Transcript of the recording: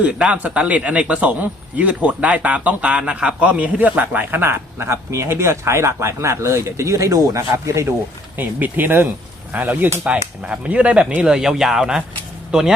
ด้ามสแตนเลสอเนกประสงค์ ยืดหดได้ตามต้องการนะครับ ก็มีให้เลือกหลากหลายขนาดนะครับ มีให้เลือกใช้หลากหลายขนาดเลย เดี๋ยวจะยืดให้ดูนะครับ ยืดให้ดูนี่บิดทีนึงแล้วยืดขึ้นไปเห็นไหมครับมันยืดได้แบบนี้เลยยาวๆนะ ตัวนี้